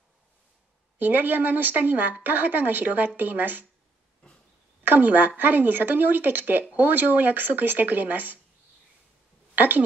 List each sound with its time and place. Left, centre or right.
0.9 s a woman's voice: right
4.8 s a woman's voice: right
9.6 s speech: right